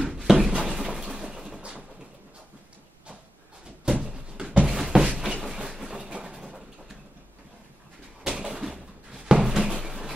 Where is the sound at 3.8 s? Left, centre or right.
Centre.